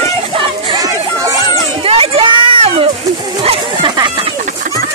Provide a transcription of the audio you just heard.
Good job!